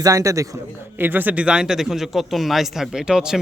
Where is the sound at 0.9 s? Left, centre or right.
Right.